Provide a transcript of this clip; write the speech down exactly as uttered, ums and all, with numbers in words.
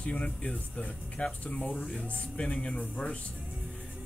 Unit is the capstan motor is spinning in reverse.